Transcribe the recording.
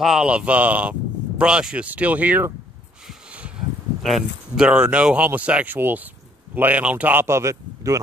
Pile of brush is still here, and there are no homosexuals laying on top of it doing